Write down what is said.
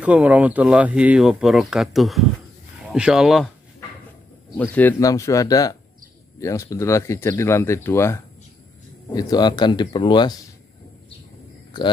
Assalamualaikum warahmatullahi wabarakatuh. Insyaallah Masjid Enam Syuhada yang sebentar lagi jadi lantai 2 itu akan diperluas ke